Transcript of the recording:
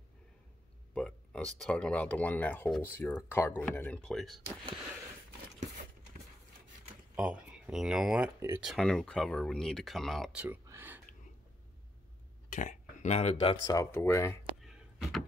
But I was talking about the one that holds your cargo net in place. Oh, you know what? Your tonneau cover would need to come out too. Okay, now that that's out the way,